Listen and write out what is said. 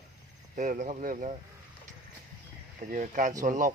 เริ่มแล้วครับเริ่มแล้วปฏิบัติการสวนรอบ